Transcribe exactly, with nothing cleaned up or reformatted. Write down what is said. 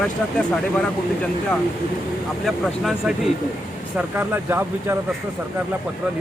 महाराष्ट्रातल्या साडेबारा कोटी जनता आपल्या प्रश्नांसाठी सरकारला जाब विचारत असतं, सरकारला पत्र लिहित.